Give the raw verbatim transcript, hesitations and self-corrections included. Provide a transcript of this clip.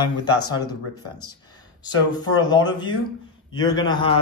With that side of the rib fence. So for a lot of you, you're gonna have